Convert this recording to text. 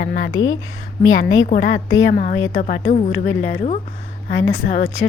అన్నది. మీ అన్నయ్య కూడా అత్తయ్య మావయ్యతో పాటు ఊరు వెళ్ళారు. ఆయన వచ్చే.